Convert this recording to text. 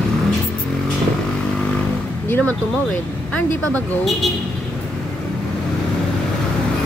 Hindi naman tumawid. Ah, hindi pa ba go?